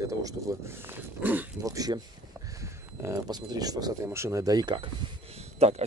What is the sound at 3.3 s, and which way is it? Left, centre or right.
Speech, right.